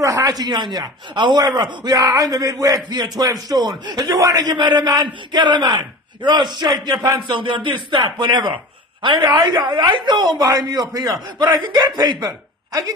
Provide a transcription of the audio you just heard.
Hatching on you. However, I'm a bit weak for you, 12 stone. If you want to give me a man, get a man. You're all shiting your pants down there, this, that, whatever. I know I'm behind me up here, but I can get people. I can